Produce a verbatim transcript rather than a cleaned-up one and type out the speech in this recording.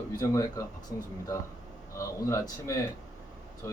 위장관외과 박성수입니다. 아, 오늘 아침에 저희